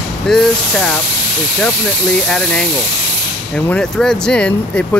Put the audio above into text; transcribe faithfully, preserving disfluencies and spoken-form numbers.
This tap is definitely at an angle, and when it threads in, it puts